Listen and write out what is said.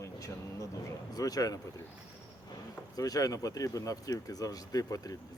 Чи не дуже? Звичайно, потрібно. Звичайно, потрібен, автівки завжди потрібні.